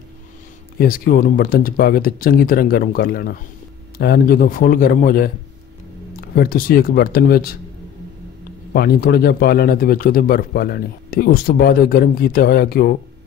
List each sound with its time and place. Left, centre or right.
0.7 s a man's voice: left
8.7 s a man's voice: left